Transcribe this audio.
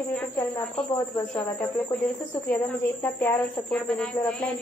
YouTube channel में आपका बहुत बहुत स्वागत है। आप लोग को दिल से शुक्रिया था मुझे इतना प्यार और सपोर्ट देने के लिए और अपना।